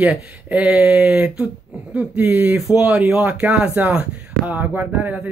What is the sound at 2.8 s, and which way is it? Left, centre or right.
Speech, centre.